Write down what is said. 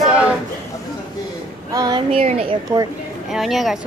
So I'm here in the airport, and yeah, guys.